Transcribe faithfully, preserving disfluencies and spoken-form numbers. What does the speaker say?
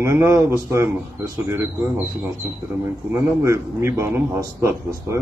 Ունենա, վստահ եմ, այսօր երեկոյան արդեն արդյունքները մենք կունենանք եւ մի բանում հաստատ վստահ եմ։